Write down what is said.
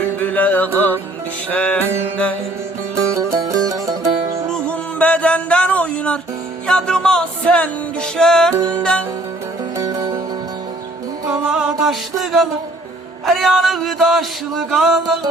Bülbüle gam düşende. Ruhum bedenden oynar yadıma sen düşende. Bu qala daşlı qala, her yanı daşlı qala.